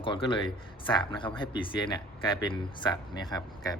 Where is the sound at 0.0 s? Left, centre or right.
Centre.